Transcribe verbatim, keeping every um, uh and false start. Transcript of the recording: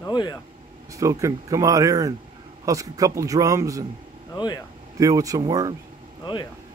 Oh, yeah. Still can come out here and husk a couple drums and Oh, yeah. deal with some worms. Oh, yeah.